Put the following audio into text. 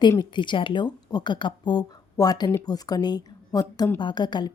Mixie జార్లో ఒక cup వాటర్ని పోసుకొని మొత్తం బాగా కలిపి.